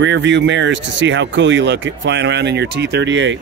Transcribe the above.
Rear view mirrors to see how cool you look flying around in your T-38.